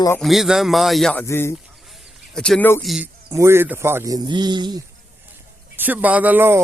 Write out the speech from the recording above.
လောက်မေးစမ်းပါရစေ။ အကျွန်ုပ်ဤမွေးတဖခင်သည် ချစ်ပါသလော။